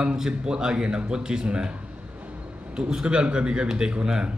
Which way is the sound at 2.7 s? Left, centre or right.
Right.